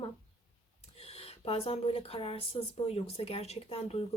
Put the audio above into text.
Ama bazen böyle kararsız mı yoksa gerçekten duygu